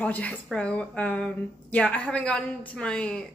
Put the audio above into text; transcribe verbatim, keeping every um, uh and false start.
Projects, bro. Um, yeah, I haven't gotten to my